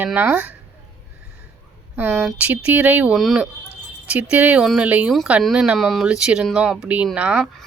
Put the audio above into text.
சித்திரை 1, சித்திரை 1லையும் கண் நம்ம முழிச்சிருந்தோம் அப்படின்னா.